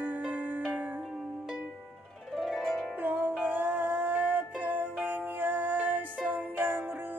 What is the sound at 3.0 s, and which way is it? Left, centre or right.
Music, right.